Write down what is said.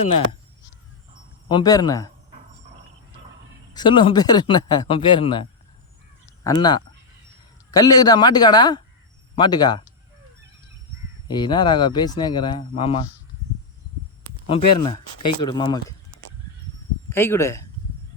என்ன உன் பேர் என்ன சொல்லு? உன் பேர் என்ன? உன் பேர் என்ன? அண்ணா. கல் எதுடா? மாட்டுக்காடா? மாட்டுக்கா? ஏய், என்ன ராகா பேசினே இருக்கிறேன் மாமா. உன் பேர் என்ன? கை கொடு மாமாக்கு, கை கொடு.